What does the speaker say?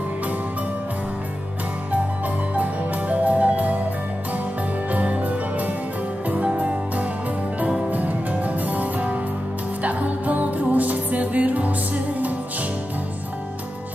W taką podróż chcę wyruszyć.